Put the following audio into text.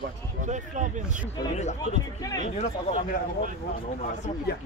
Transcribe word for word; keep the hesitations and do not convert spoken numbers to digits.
Play Flavian super. You know, I got, I'm gonna, I got, yeah.